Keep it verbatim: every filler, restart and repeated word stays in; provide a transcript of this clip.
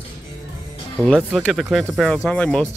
Let's look at the clearance apparel. It's not like most